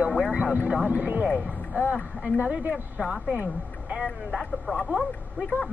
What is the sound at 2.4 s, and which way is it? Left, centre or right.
Speech, right.